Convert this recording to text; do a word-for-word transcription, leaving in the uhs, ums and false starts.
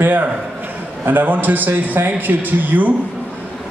And I want to say thank you to you.